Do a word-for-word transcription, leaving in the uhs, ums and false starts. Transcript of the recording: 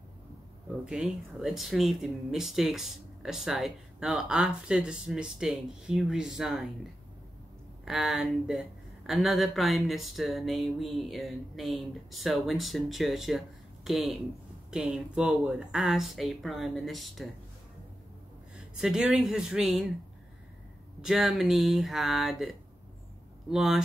Okay, let's leave the mistakes aside. Now, after this mistake, he resigned, and another prime minister named, uh, named Sir Winston Churchill came, came forward as a prime minister. So during his reign, Germany had lost.